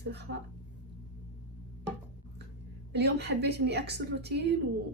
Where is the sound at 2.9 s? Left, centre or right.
Right.